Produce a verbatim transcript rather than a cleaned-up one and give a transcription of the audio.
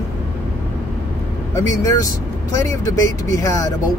I mean, there's plenty of debate to be had about